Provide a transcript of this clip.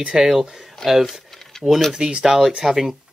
Detail of one of these Daleks having